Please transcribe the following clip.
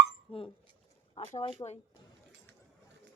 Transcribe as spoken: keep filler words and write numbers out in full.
হুম, আর সবাই কই?